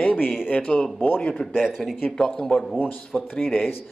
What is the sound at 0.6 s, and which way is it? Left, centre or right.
Speech, centre.